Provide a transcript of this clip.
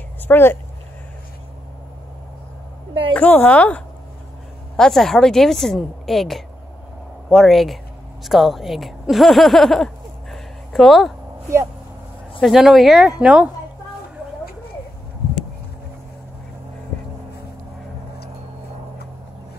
Sprinkle it. Nice. Cool, huh? That's a Harley Davidson egg. Water egg. Skull egg. Cool? Yep. There's none over here? No? I found one over there.